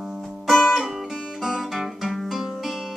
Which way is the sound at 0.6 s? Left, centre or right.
Centre.